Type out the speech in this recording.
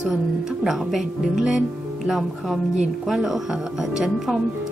Xuân tóc đỏ bèn đứng lên, lom khom nhìn qua lỗ hở ở chấn phong.